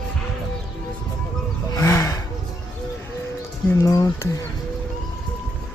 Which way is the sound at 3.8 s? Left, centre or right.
Left.